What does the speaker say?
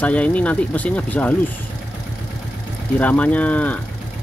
Saya ini nanti mesinnya bisa halus, iramanya.